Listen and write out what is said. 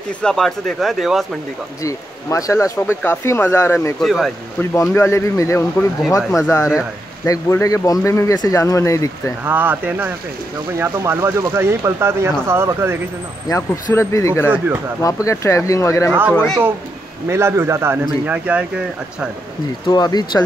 तीसरा पार्ट से देखा है देवास मंडी का। जी माशाल्लाह अशफाक भाई काफ़ी मज़ा आ रहा है मेरे को। तो। कुछ बॉम्बे वाले भी मिले, उनको भी बहुत मज़ा आ रहा है। लाइक बोल रहे कि बॉम्बे में भी ऐसे जानवर नहीं दिखते हैं। हाँ आते हैं ना यहाँ पे, क्योंकि यहाँ तो मालवा जो बकरा यहीं पलता है, तो यहाँ तो सारा बकरा देखे ना, यहाँ खूबसूरत भी दिख रहा है। वहाँ पर क्या ट्रैवलिंग वगैरह में थोड़ा वही तो मेला भी हो जाता है आने में, यहाँ क्या है कि अच्छा है। जी तो अभी चल।